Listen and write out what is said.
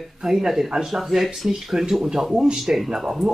Verhindert den Anschlag selbst nicht, könnte unter Umständen, aber auch nur